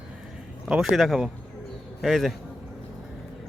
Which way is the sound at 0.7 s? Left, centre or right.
Centre.